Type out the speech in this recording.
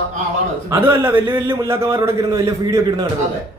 ആളാണ്. അതുമല്ല, വലിയ വലിയ മുല്ലാക്കന്മാരോടൊക്കെ ഇരുന്ന് വലിയ വീഡിയോ ഒക്കെ ഇടുന്ന കണ്ടിട്ടുണ്ട്.